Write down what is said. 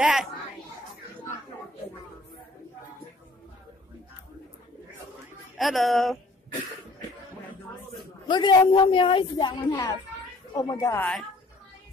That. Hello. Look at how many eyes that one has. Oh my god.